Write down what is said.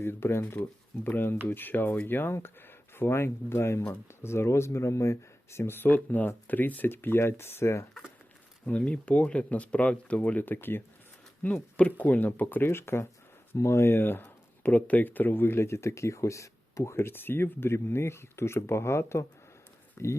Від бренду Chaoyang Flying Diamond за розмірами 700 на 35 C. На мій погляд, насправді доволі таки, ну, прикольна покришка. Має протектор у вигляді таких ось пухирців, дрібних, їх дуже багато. І